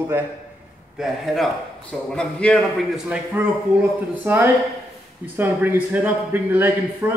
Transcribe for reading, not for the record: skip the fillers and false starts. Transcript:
Their head up. So when I'm here and I bring this leg through, I fall off to the side. He's starting to bring his head up and bring the leg in front.